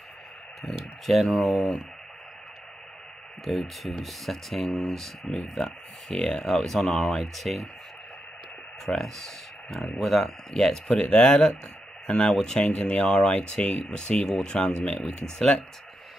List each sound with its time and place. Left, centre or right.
0.6 s speech: centre
3.4 s speech: centre
8.8 s speech: centre